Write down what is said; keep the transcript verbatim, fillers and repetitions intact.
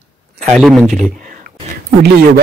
علي منجلي، واللي.